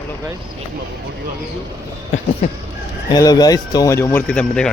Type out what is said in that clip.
Hello guys, તો હું જો મૂર્તિ તમને દેખાડ.